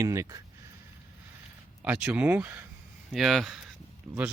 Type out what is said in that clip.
А чому? Я вважаю.